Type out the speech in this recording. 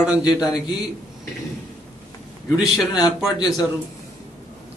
చేయడానికి జ్యుడిషియరీని ఏర్పాటు చేశారు.